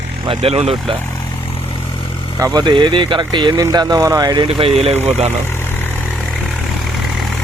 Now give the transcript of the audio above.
మధ్యలో ఉండు ఇట్లా. కాకపోతే ఏది కరెక్ట్ ఏం తింటుందో మనం ఐడెంటిఫై చేయలేకపోతాను.